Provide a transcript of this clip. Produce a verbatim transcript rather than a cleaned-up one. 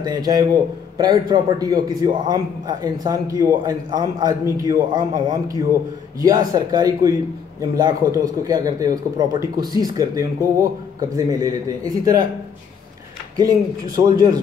हैं, चाहे वो प्राइवेट प्रॉपर्टी हो, किसी आम इंसान की हो, आम आदमी की हो, आम आवाम की हो या सरकारी कोई इमलाक हो, तो उसको क्या करते हैं? उसको प्रॉपर्टी को सीज़ करते हैं, उनको वो कब्ज़े में ले लेते हैं। इसी तरह किलिंग सोल्जर्स।